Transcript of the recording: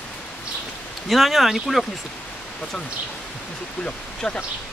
Не надо, не надо, они кулек несут. Пацаны, несут кулек. Сейчас я.